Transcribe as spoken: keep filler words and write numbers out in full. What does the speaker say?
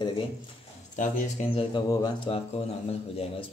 करोगे तो आपकी जो स्किन कलर का वो होगा तो आपको नॉर्मल हो जाएगा।